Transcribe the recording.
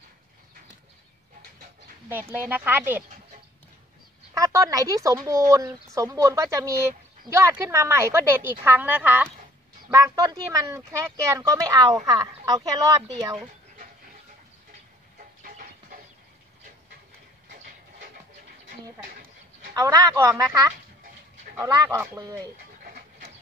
เด็ดเลยนะคะ เด็ด ถ้าต้นไหนที่สมบูรณ์ก็จะมียอดขึ้นมาใหม่ก็เด็ดอีกครั้งนะคะ บางต้นที่มันแค่แกนก็ไม่เอาค่ะ เอาแค่รอบเดียว นี่ค่ะ เอารากออกนะคะ เอารากออกเลย